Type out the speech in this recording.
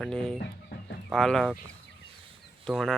અને પાલક, ધોણા.